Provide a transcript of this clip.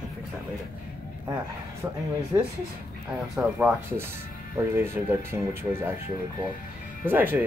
Fix that later. So anyways, this is, I also have Roxas Organization 13, which was actually really cool. It was actually